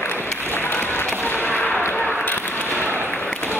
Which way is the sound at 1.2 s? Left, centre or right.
Left.